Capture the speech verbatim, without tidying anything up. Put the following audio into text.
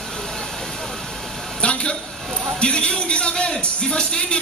Danke. Die Regierung dieser Welt, sie verstehen die